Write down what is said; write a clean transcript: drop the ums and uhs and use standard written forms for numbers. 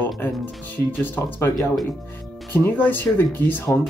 And she just talks about yaoi. Can you guys hear the geese honking?